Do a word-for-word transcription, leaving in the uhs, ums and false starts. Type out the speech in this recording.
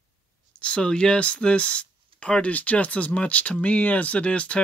So yes, this part is just as much to me as it is to